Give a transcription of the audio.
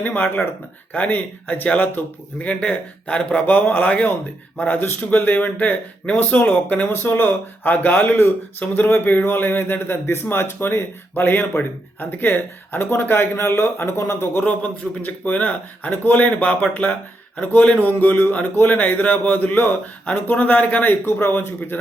మాట్లాడుతున్నా. కానీ అది చాలా తప్పు. ఎందుకంటే దాని ప్రభావం అలాగే ఉంది. మన అదృష్టం కొలది ఏమంటే ఒక్క నిమిషంలో ఆ గాలులు సముద్రం వైపు వేయడం వల్ల ఏమైందంటే దాని దిశ మార్చుకొని బలహీనపడింది. అందుకే అనుకున్న కాకినాడలో అనుకున్నంత ఉగ్రరూపం చూపించకపోయినా అనుకోలేని బాపట్ల, అనుకోలేని ఒంగోలు, అనుకోలేని హైదరాబాదుల్లో అనుకున్న దానికన్నా ఎక్కువ ప్రభావం చూపించారు.